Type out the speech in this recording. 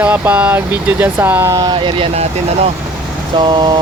Nakapag-video dyan sa area natin, ano. So,